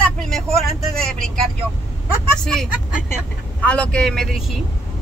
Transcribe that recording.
Mejor antes de brincar yo. Sí, a lo que me dirigí.